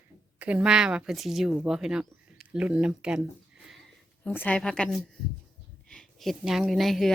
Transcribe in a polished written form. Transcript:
ขึ้นมาว่าเพิ่นสิอยู่บ่พี่น้อง ลุ้นนำกัน สงสัยพากันเฮ็ดหยังอยู่ในเฮือน